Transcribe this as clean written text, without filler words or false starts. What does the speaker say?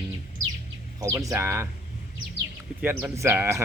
เข้าพรรษา เทียนพรรษา